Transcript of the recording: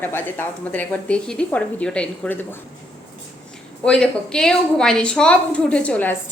বাজে, তাও তোমাদের একবার দেখিয়ে দিই, পরে ভিডিওটা এন্ড করে দেবো। ওই দেখো কেউ ঘুমায়নি, সব উঠে উঠে চলে আসছে।